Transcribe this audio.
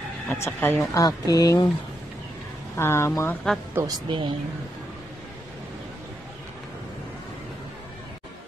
At saka yung aking mga cactus din.